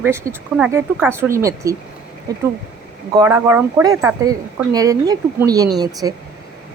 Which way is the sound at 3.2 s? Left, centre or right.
Centre.